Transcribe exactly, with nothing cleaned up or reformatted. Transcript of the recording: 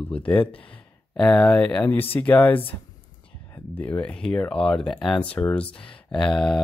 With it. Uh, and you see, guys, the, here are the answers. Uh,